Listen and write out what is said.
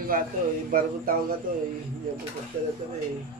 Ato, eh, barko tawag ato, eh. Yan po, basta na to, eh.